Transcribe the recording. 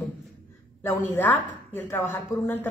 La unidad y el trabajar por una alternativa.